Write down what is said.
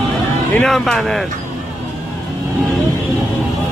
این هم بنر.